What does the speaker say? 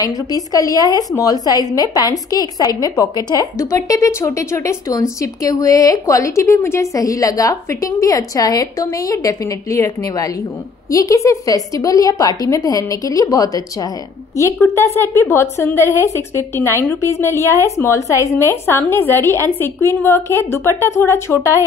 Rupees का लिया है, स्मॉल साइज में। पैंट्स के एक साइड में पॉकेट है। दुपट्टे पे छोटे छोटे स्टोन्स चिपके हुए हैं। क्वालिटी भी मुझे सही लगा, फिटिंग भी अच्छा है, तो मैं ये डेफिनेटली रखने वाली हूँ। ये किसी फेस्टिवल या पार्टी में पहनने के लिए बहुत अच्छा है। ये कुर्ता सेट भी बहुत सुंदर है, 659 रुपीज में लिया है, स्मॉल साइज में। सामने जरी and sequin work है। दुपट्टा थोड़ा छोटा है।